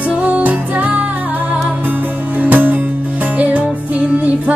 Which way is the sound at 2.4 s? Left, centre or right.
Right.